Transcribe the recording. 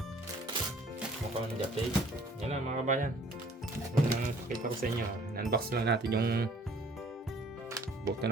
Mukhang Japay. Yan lang mga kabayan. Yan ang pakita ko sa inyo. Unbox lang natin yung button.